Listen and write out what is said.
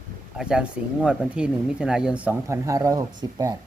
อาจารย์สิงห์งวดวันที่ 1 มิถุนายน 2568